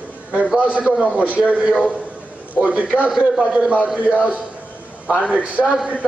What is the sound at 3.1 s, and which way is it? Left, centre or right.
Speech, centre.